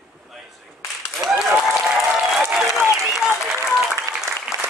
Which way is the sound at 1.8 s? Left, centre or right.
Centre.